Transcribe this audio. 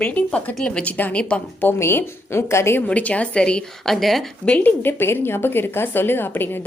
Building பக்கத்தில் வச்சு தானே போமே, உன் கதையை முடிச்சா சரி, அந்த பில்டிங் பேர் ஞாபகம் இருக்கா சொல்லு அப்படின்னு.